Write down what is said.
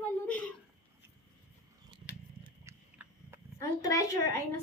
Ang treasure ay nasa